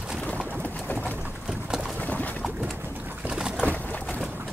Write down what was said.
(no speech)